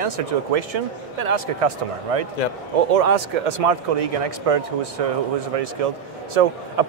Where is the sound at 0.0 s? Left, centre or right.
Right.